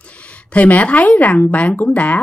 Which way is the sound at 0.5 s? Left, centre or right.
Left.